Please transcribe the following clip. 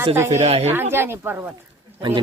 जो फेरा आहे अंजनी पर्वत. अंजनी.